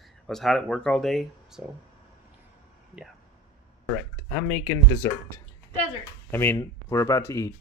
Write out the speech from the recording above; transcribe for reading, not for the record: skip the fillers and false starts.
I was hot at work all day, so yeah. All right, I'm making dessert. Desert. I mean, we're about to eat.